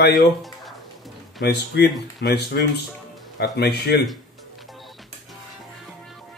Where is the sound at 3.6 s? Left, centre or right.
Left.